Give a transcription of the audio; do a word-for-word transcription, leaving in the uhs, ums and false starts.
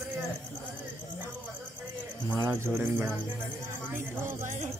माला जोड़न बना।